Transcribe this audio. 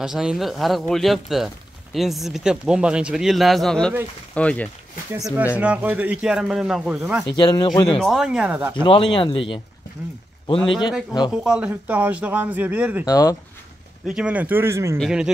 Mana shuni endi har qo'yilyapti. Endi siz bitta bomba qilingchi, bir yildan arzon qilib. Aka. O'tgan safar shuni qo'ydi, 2,5 milliondan qo'ydim, ha. 2,5 million qo'ydingiz. Juni olinganida. Juni olingan lekin. Buni lekin uni qo'qonlik bitta hoji tog'amizga berdik. Hop. 2 million 400 mingga. 2 million.